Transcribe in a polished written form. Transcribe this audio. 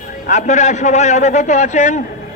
আপনারা সবাই অবগত আছেন।